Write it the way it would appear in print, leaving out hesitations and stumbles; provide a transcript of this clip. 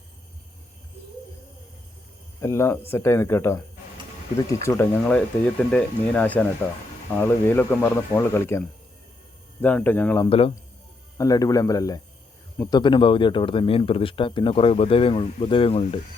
എല്ലാം സെറ്റായി നിൽക്കുക കേട്ടോ. ഇത് കിച്ചൂട്ടാ, ഞങ്ങളെ തെയ്യത്തിന്റെ മെയിൻ ആശാൻ കേട്ടോ. ആൾ വെയിലൊക്കെ മറന്ന് ഫോണിൽ കളിക്കാൻ. ഇതാണ് കേട്ടോ ഞങ്ങൾ അമ്പലം. നല്ല അടിപൊളി അമ്പലമല്ലേ. മുത്തപ്പനും ഭഗവതി കേട്ടോ ഇവിടുത്തെ മെയിൻ പ്രതിഷ്ഠ. പിന്നെ കുറേ ഉപദൈവങ്ങളുണ്ട്.